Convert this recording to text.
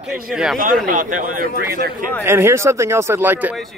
Yeah. Thought about that when they were bringing their kids. And here's something else I'd like to.